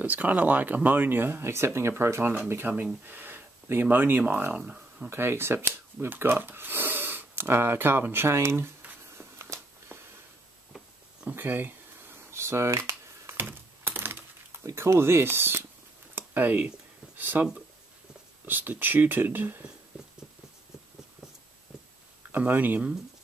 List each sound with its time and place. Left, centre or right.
0.0 s speech: right
2.7 s speech: right
5.1 s speech: right
9.2 s a sound: right
11.2 s speech: right
12.3 s computer keyboard: right
14.7 s speech: right
22.3 s speech: right